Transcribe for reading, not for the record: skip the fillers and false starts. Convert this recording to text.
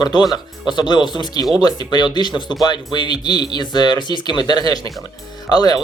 Кордонах, особливо в Сумській області, періодично вступають в бойові дії із російськими ДРГшниками. Але